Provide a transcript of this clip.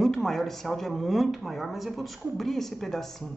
Muito maior, esse áudio é muito maior, mas eu vou descobrir esse pedacinho.